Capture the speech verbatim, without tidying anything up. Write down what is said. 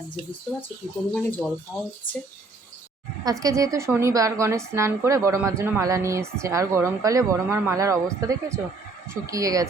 বুঝতে পারছো কী পরিমাণে জল খাওয়া হচ্ছে। আজকে যেহেতু শনিবার, গণেশ স্নান করে বড় মার জন্য মালা নিয়ে এসছে। আর গরমকালে বড় মার মালার অবস্থা দেখেছো, শুকিয়ে গেছে।